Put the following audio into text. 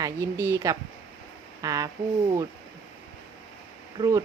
ยินดีกับ ผู้ รูด